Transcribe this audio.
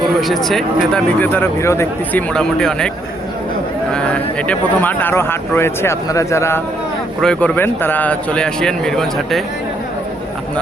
গরু এসেছে, ক্রেতা বিক্রেতারও ভিড়ও দেখতেছি মোটামুটি অনেক। এটা প্রথম হাট, আরও হাট রয়েছে। আপনারা যারা ক্রয় করবেন তারা চলে আসেন মীরগঞ্জ হাটে। আপনারা।